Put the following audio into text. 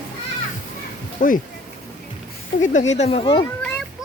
Uy! Bakit nakita mo ako?